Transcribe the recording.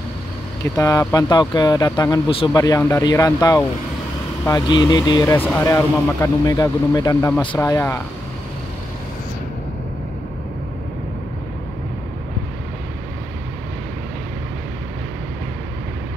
Kita pantau kedatangan bus Sumbar yang dari Rantau pagi ini di rest area Rumah Makan Omega Gunung Medan Dharmasraya.